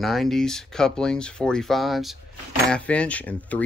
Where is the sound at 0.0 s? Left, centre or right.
Centre.